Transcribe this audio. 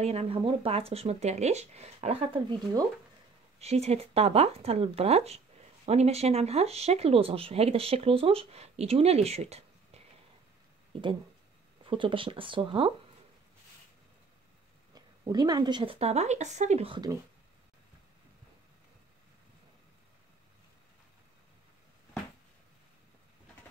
نعملها مربعات باش ما تضيعليش على خاطر الفيديو. شريت هاد الطابع تاع البراج راني ماشية نعملها شكل losange، هكذا الشكل losange يجونا les chutes. إذا فوتو باش نقصوها، واللي ما عندوش هاد الطابع يقصها غير بالخدمة.